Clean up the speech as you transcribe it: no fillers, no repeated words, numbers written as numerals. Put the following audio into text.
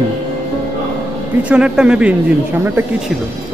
পিছনেরটা maybe engine, সামনেরটা কি ছিল?